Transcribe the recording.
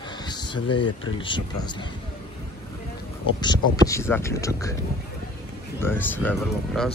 Sve je prilično prazno. Opći zaključak da je sve vrlo prazno.